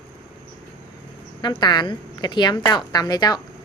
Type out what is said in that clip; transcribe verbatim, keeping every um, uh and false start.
น้ำตาล กระเทียมเจ้า ตำเลยเจ้า